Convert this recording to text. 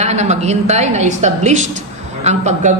Na maghintay na established ang pagka